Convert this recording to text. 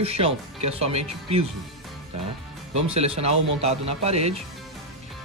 O chão, que é somente piso, tá? Vamos selecionar o montado na parede.